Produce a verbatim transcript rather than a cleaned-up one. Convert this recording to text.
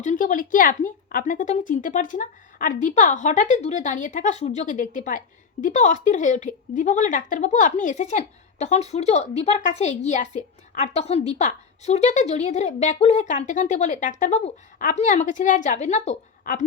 অর্জুনকে বলে, কে আপনি? আপনাকে তো আমি চিনতে পারছি না। আর দীপা হঠাৎই দূরে দাঁড়িয়ে থাকা সূর্যকে দেখতে পায়। দীপা অস্থির হয়ে ওঠে। দীপা বলে, ডাক্তারবাবু আপনি এসেছেন? তখন সূর্য দীপার কাছে এগিয়ে আসে। আর তখন দীপা সূর্যকে জড়িয়ে ধরে ব্যাকুল হয়ে কাঁদতে কাঁদতে বলে, ডাক্তারবাবু আপনি আমাকে ছেড়ে আর যাবেন না তো? আপনি?